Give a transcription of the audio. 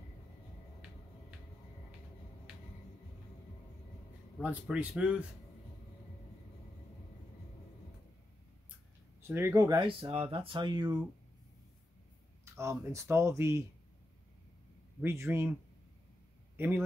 Runs pretty smooth. So there you go, guys. That's how you install the Redream emulator.